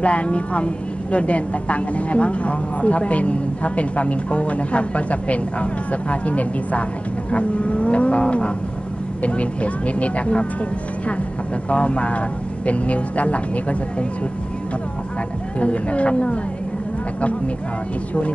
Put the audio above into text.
แบรนด์มีความโดดเด่นแตกต่างกันยังไงบ้างคะ ก็ถ้าเป็นฟลามิงโก้นะครับ ค่ะ ก็จะเป็นเสื้อผ้าที่เน้นดีไซน์นะครับ แล้วก็เป็นวินเทจนิดๆนะครับ วินเทจค่ะ ครับ แล้วก็มาเป็นมิวส์ด้านหลังนี้ก็จะเป็นชุดของการกลางคืนนะครับ กลางคืนหน่อยนะคะ แล้วก็มีissue.